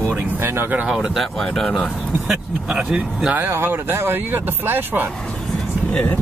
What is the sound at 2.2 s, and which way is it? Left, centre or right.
Speech, centre.